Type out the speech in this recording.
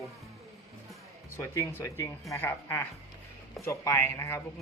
สวยจริงสวยจริงนะครับ อ่ะ จบไปนะครับลูก